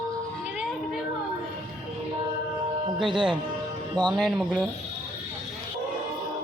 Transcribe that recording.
ముగ్గు అయితే బాగున్నాయండి ముగ్గులు.